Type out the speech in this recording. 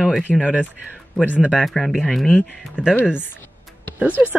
If you notice what is in the background behind me, but those are some